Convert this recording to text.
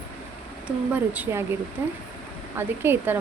ತುಂಬ ರುಚಿಯಾಗಿರುತ್ತೆ. ಅದಕ್ಕೆ ಈ ಥರ.